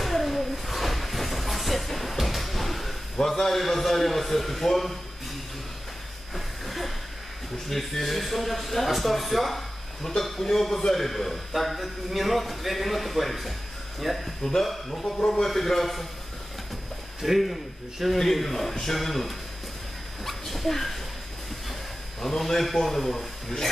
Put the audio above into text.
Вазари, Вазари, Васетипон. Ушли, сели. А что, все? Ну так у него базари было. Так, минута, 2 минуты боремся. Нет? Туда? Ну попробуй отыграться. 3 минуты, еще минуту. 3 минуты, еще минуту. А ну на иппон его.